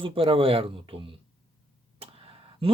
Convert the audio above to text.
Перевернутому.